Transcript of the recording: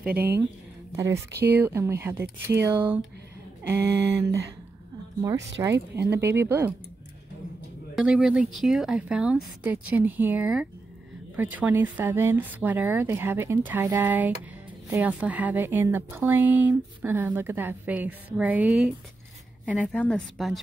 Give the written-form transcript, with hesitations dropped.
Fitting. That is cute. And we have the teal and more stripe and the baby blue. Really, really cute. I found Stitch in here for 27 sweater. They have it in tie-dye. They also have it in the plain. Look at that face, right? And I found the SpongeBob.